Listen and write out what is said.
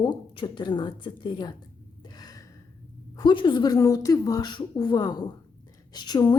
По 14 ряд. Хочу звернути вашу увагу, що ми